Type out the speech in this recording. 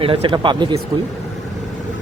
এটা হচ্ছে একটা পাবলিক স্কুল।